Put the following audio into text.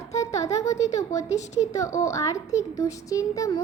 অর্থাৎ তথাকথিত প্রতিষ্ঠিত ও আর্থিক দুশ্চিন্তা।